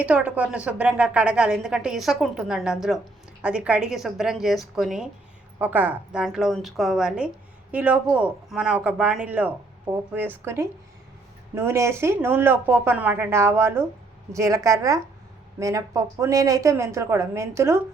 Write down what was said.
తోటకూరను శుభ్రంగా కడగాలి, ఎందుకంటే ఇసుక ఉంటుందండి అందులో. అది కడిగి శుభ్రం చేసుకొని ఒక దాంట్లో ఉంచుకోవాలి. ఈలోపు మనం ఒక బాణిల్లో పోపు వేసుకొని నూనె వేసి, నూనెలో పోపు అనమాట అండి, ఆవాలు, జీలకర్ర, మినప్పప్పు, నేనైతే మెంతులు కూడా, మెంతులు.